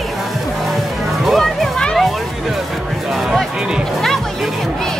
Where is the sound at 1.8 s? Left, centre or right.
Centre.